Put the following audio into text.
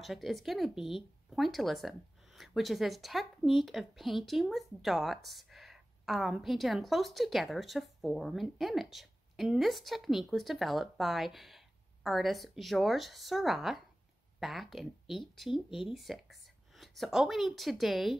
Project is going to be pointillism, which is a technique of painting with dots, painting them close together to form an image. And this technique was developed by artist Georges Seurat back in 1886. So all we need today